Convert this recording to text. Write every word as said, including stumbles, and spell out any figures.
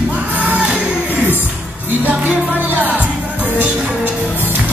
Y también baila.